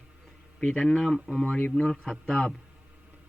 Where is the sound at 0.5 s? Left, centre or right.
Centre.